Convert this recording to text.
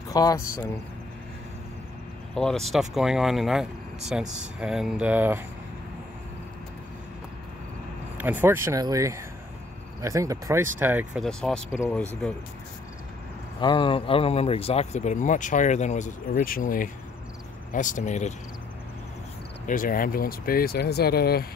costs and a lot of stuff going on in that sense. And unfortunately, I think the price tag for this hospital is about, I don't remember exactly, but much higher than was originally estimated. There's your ambulance base. Is that a